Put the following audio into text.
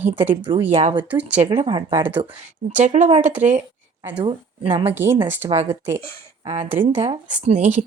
ಸ್ನೇಹಿತರಿಬ್ಬರು ಯಾವತ್ತೂ ಜಗಳವಾಡಬಾರ್ದು. ಜಗಳವಾಡಿದ್ರೆ ಅದು ನಮಗೆ ನಷ್ಟವಾಗುತ್ತೆ. ಆದ್ದರಿಂದ ಸ್ನೇಹಿತ.